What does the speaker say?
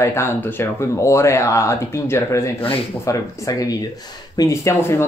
tanto, cioè, ma poi ore a dipingere per esempio, non è che si può fare chissà che video. Quindi stiamo filmando.